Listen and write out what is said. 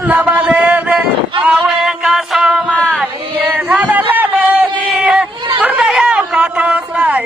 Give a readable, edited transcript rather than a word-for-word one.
Nabadeede haweenka Soomaaliyeed hadaladoodii hurdayowka tooslay.